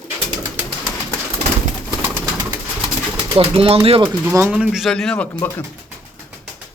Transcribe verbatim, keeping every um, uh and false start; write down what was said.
Bak dumanlıya bakın. Dumanlının güzelliğine bakın bakın.